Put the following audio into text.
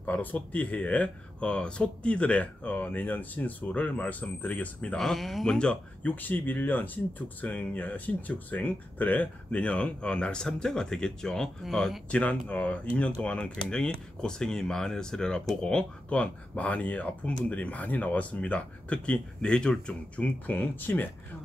바로 소띠해에 소띠들의 내년 신수를 말씀드리겠습니다. 네. 먼저 61년 신축생들의 내년 날삼재가 되겠죠. 네. 지난 2년 동안은 굉장히 고생이 많으시리라 보고 또한 많이 아픈 분들이 많이 나왔습니다. 특히 뇌졸중, 중풍, 치매.